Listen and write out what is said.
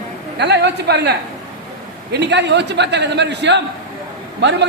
நல்லா யோசிச்சு பாருங்க. என்னைக்காவது யோசிச்சு பார்த்தா இந்த மாதிரி விஷயம்? மருமக.